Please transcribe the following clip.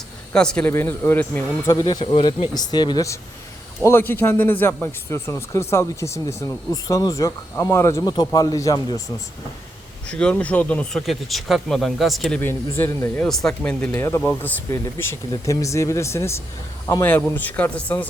Gaz kelebeğiniz öğretmeyi unutabilir, öğretme isteyebilir. Ola ki kendiniz yapmak istiyorsunuz. Kırsal bir kesimdesiniz, ustanız yok ama aracımı toparlayacağım diyorsunuz. Şu görmüş olduğunuz soketi çıkartmadan gaz kelebeğini üzerinde ya ıslak mendille ya da balata spreyiyle bir şekilde temizleyebilirsiniz. Ama eğer bunu çıkartırsanız